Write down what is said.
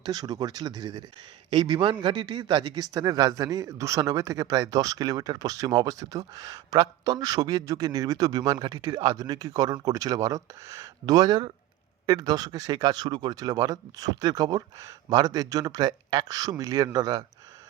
শুরু করেছিল ধীরে ধীরে। এই বিমান ঘাঁটিটি তাজিকিস্তানের রাজধানী দুশানবে থেকে প্রায় 10 কিলোমিটার পশ্চিমে অবস্থিত। প্রাক্তন সোভিয়েত যুগে নির্মিত বিমান ঘাঁটিটির আধুনিকীকরণ করেছিল ভারত। 2000 এর দশকে সেই কাজ শুরু করেছিল ভারত। সূত্রের খবর, ভারত এর জন্য প্রায় 100 মিলিয়ন ডলার।